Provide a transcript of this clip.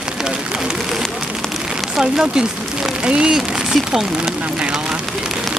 ซอยที่เรากินไอ้ซี่โครงหมูมันทำไงแล้วอะ